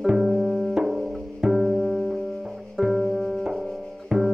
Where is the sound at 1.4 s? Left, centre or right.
Centre.